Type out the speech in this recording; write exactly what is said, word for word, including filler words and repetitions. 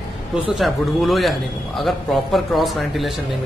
दोस्तों चाहे वुडवूल हो या हनीकॉम्ब, अगर proper cross ventilation नहीं।